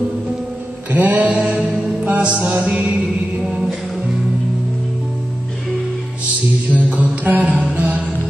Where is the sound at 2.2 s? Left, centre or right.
Centre.